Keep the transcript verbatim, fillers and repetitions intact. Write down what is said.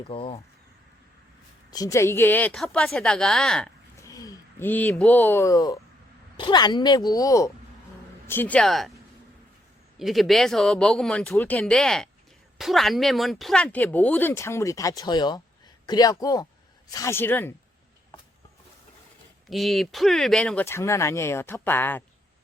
이거. 진짜 이게 텃밭에다가 이 뭐 풀 안 매고 진짜 이렇게 매서 먹으면 좋을 텐데 풀 안 매면 풀한테 모든 작물이 다 져요. 그래갖고 사실은 이 풀 매는 거 장난 아니에요. 텃밭.